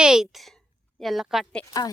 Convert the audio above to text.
याला काटे आहे.